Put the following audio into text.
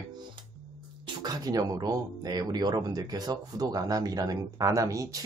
축하 기념으로 네, 우리 여러분들께서 구독 안함이.